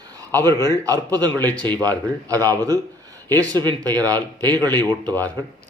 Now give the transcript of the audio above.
அவர்கள் அற்புதங்களை செய்வார்கள். அதாவது இயேசுவின் பெயரால் பேய்களை ஓட்டுவார்கள்.